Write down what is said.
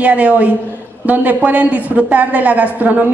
Día de hoy, donde pueden disfrutar de la gastronomía.